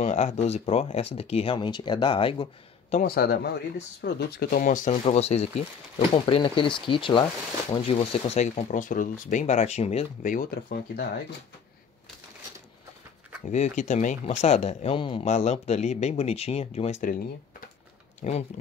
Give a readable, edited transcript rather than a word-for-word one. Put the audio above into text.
A12 Pro, essa daqui realmente é da Aigo. Então, moçada, a maioria desses produtos que eu tô mostrando pra vocês aqui, eu comprei naqueles kits lá, onde você consegue comprar uns produtos bem baratinho mesmo. Veio outra fan aqui da Aigo. Veio aqui também, moçada, é uma lâmpada ali bem bonitinha, de uma estrelinha. E um